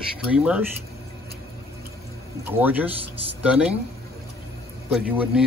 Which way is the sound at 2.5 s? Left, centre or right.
Centre.